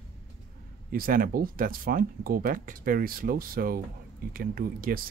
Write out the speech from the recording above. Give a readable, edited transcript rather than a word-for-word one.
Is enabled, that's fine. Go back. It's very slow, so you can do yes.